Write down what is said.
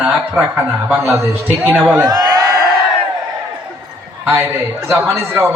আখড়াখানা বাংলাদেশ, ঠিক কিনা বলেন? হায় রে, জাপানিজরাও।